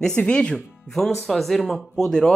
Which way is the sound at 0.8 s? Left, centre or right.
Centre.